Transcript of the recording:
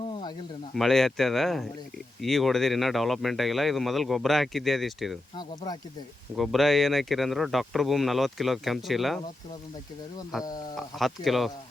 ಆಗಿಲ್ರಿ ನಾ. ಮಳೆ ಹತ್ಯದ. ಮಳೆ ಹತ್ತಿದೆ. ಈಗ ಹೊಡೆದಿರಿ, ಇನ್ನೂ ಡೆವಲಪ್ಮೆಂಟ್ ಆಗಿಲ್ಲ. ಇದು ಮೊದಲು ಗೊಬ್ಬರ ಹಾಕಿದ್ದೆ ಅದಿಷ್ಟು ಇದು? ಹಾಂ, ಗೊಬ್ಬರ ಹಾಕಿದ್ದೇವೆ. ಗೊಬ್ಬರ ಏನು ಹಾಕಿರಿ ಅಂದ್ರೆ ಡಾಕ್ಟರ್ ಬೂಮ್ 40 ಕಿಲೋ ಕೆಂಪು ಚೀಲ. 40 ಕಿಲೋದೊಂದು ಹಾಕಿದ್ದೇವೆ ರೀ ಒಂದು. 10 ಕಿಲೋ.